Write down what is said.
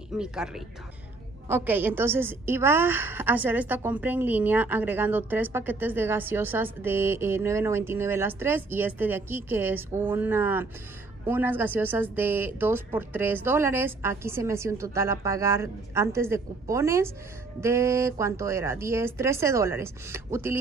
Mi carrito. Ok, entonces iba a hacer esta compra en línea agregando 3 paquetes de gaseosas de $9.99 las 3 y este de aquí que es unas gaseosas de 2 por $3. Aquí se me hacía un total a pagar antes de cupones de ¿cuánto era? 10, 13 dólares.